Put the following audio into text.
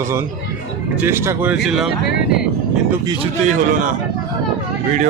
চেষ্টা করেছিলাম, কিন্তু কিছুতেই হলো না ভিডিও।